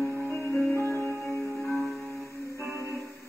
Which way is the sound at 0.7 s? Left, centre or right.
Left.